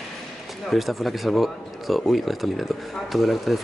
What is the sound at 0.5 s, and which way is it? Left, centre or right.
Speech, centre.